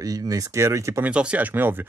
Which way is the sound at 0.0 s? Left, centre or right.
Right.